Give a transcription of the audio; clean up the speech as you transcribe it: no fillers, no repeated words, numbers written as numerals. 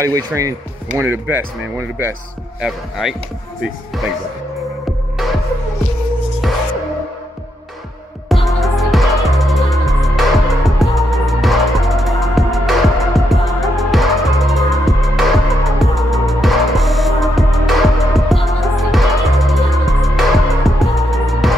Bodyweight training, one of the best, man. One of the best ever. All right? Peace. Thank you, bro.